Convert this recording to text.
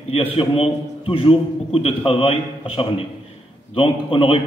Il y a sûrement toujours beaucoup de travail acharné. Donc, on aurait